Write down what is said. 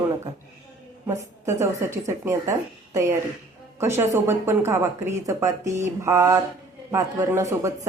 नका. मस्त जवसाची चटणी आता तयारी. कशासोबत पण खा, भाकरी, चपाती, भात, भात वरणासोबत.